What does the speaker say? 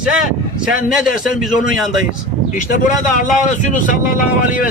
Sen ne dersen biz onun yanındayız. İşte burada Allah Resulü sallallahu aleyhi ve